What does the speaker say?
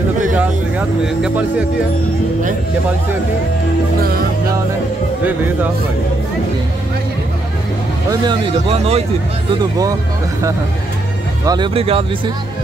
Obrigado, obrigado mesmo. Quer aparecer aqui, é? É? Quer aparecer aqui? Não. Não, né? Beleza, rapaz. Oi, minha amiga, boa noite. Tudo bom? Valeu, obrigado, vice.